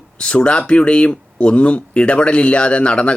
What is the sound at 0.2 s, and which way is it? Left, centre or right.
Speech, left.